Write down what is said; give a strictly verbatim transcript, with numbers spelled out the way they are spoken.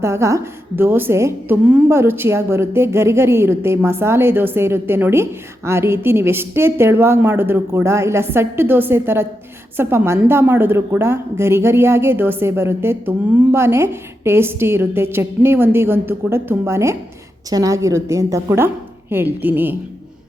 ಆಗ ದೋಸೆ ತುಂಬ ರುಚಿಯಾಗಿ ಬರುತ್ತೆ, ಗರಿ ಗರಿ ಇರುತ್ತೆ, ಮಸಾಲೆ ದೋಸೆ ಇರುತ್ತೆ ನೋಡಿ. ಆ ರೀತಿ ನೀವೆಷ್ಟೇ ತೆಳುವಾಗಿ ಮಾಡಿದ್ರೂ ಕೂಡ, ಇಲ್ಲ ಸಟ್ಟು ದೋಸೆ ಥರ ಸ್ವಲ್ಪ ಮಂದ ಮಾಡಿದ್ರೂ ಕೂಡ ಗರಿ ಗರಿಯಾಗೇ ದೋಸೆ ಬರುತ್ತೆ, ತುಂಬಾ ಟೇಸ್ಟಿ ಇರುತ್ತೆ. ಚಟ್ನಿ ಒಂದಿಗಂತೂ ಕೂಡ ತುಂಬಾ ಚೆನ್ನಾಗಿರುತ್ತೆ ಅಂತ ಕೂಡ ಹೇಳ್ತೀನಿ.